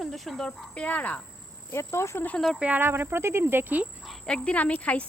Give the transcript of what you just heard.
সুন্দর সুন্দর পেয়ারা, এত সুন্দর সুন্দর পেয়ারা, মানে প্রতিদিন দেখি। একদিন আমি খাইছি।